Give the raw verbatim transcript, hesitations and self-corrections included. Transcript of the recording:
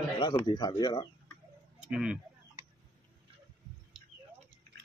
แล้วสมศรีถ่ายไปเยอะแล้ว อืม